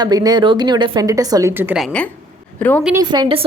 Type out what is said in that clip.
அப்படின்னு ரோகிணியோட ஃப்ரெண்டுகிட்ட சொல்லிட்டு இருக்கிறாங்க. ரோகிணி ஃப்ரெண்டு.